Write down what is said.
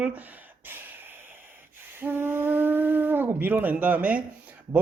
하고 밀어낸 다음에.